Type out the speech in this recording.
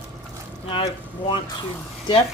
Now I want to